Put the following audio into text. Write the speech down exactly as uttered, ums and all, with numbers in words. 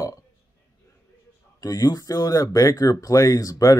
Do you feel that Baker plays better?